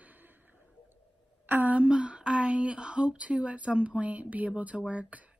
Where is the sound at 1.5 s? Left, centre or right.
Right.